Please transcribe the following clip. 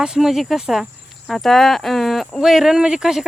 म्हणजे कसा आता वैरण म्हणजे कशा.